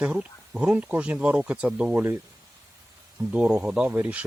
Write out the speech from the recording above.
Ґрунт кожні 2 роки, це доволі дорого, да, вирішив.